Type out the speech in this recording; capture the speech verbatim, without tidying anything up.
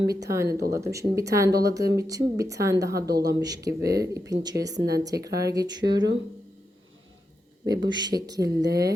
Bir tane doladım. Şimdi bir tane doladığım için bir tane daha dolamış gibi ipin içerisinden tekrar geçiyorum. Ve bu şekilde.